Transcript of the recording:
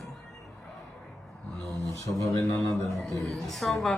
স্বভাবে নানাদের মতো হইতেছে। স্বভাব।